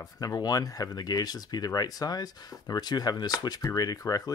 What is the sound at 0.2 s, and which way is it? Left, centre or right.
Speech, left.